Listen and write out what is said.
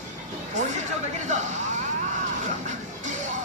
追い打ちをかけるぞ。